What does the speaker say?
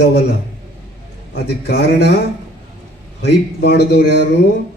ಅವಲ್ಲ. ಅದಕ್ಕೆ ಕಾರಣ ಹೈಪ್ ಮಾಡಿದವ್ರು ಯಾರು?